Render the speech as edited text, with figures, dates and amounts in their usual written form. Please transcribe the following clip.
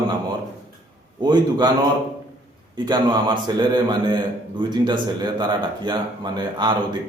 নামর ওই দোকানের ইকানো আমার ছেলেরে মানে দুই তিনটা ছেলে তারা ডাকিয়া মানে আর ওদিক।